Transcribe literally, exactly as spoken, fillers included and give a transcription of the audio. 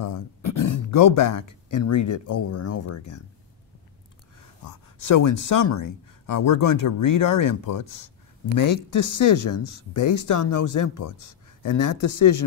Uh, go back and read it over and over again. Uh, so in summary, uh, we're going to read our inputs, make decisions based on those inputs, and that decision